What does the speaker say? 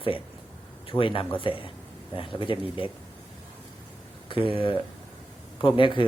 เฟส ช่วยนำกระแสนะแล้วก็จะมีเบรก คือ พวกนี้คือ